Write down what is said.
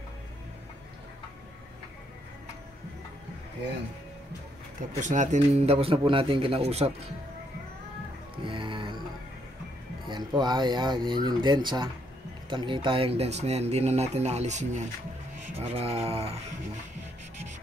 Ayan. Tapos na po natin kinausap. Ayan. Yan po ha, yan yung dents ha. Kitang kita yung dents na yan. Hindi na natin naalisin yan. Para ano.